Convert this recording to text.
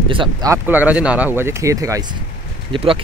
जैसा आपको लग रहा है जो नारा हुआ, ये खेत है गाइस, ये पूरा।